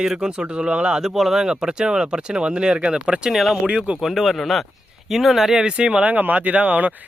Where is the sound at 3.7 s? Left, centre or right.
Right.